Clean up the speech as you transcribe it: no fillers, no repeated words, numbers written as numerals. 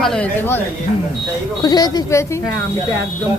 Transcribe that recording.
ভালো হয়েছে বল, খুশি হয়েছিস পেয়েছি? হ্যাঁ, আমি তো একদম।